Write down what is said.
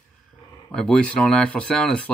My voice and all natural sound is.